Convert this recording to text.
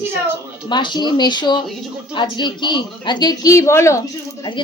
মাসি মেশো, আজকে কি বলো? আজকে।